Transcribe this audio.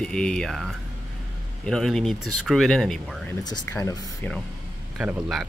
You don't really need to screw it in anymore, and it's just kind of, you know, kind of a latch.